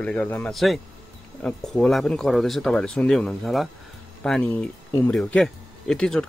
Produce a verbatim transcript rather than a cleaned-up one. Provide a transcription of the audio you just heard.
गर्दामा चाहिँ खोला पनि कराउँदैछ, तपाईँहरूले सुन्दै हुनुहुन्छ होला, पानी उम्रियो के यति चोट।